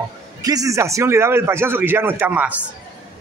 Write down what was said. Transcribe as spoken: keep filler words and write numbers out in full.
¿Qué sensación le daba el payaso que ya no está más?